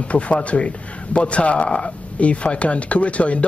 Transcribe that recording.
Profile to it. But if I can create your